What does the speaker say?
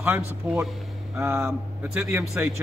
Home support. It's at the MCG.